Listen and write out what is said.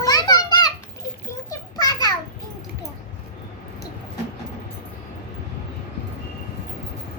পিঙ্কি পা দাও, পিঙ্কি পা।